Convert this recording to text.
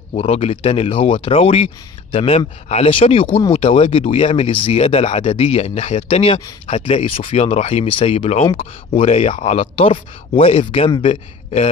والراجل التاني اللي هو تراوري، تمام، علشان يكون متواجد ويعمل الزيادة العددية الناحية التانية. هتلاقي سفيان رحيمي سايب العمق ورايح على الطرف، واقف جنب.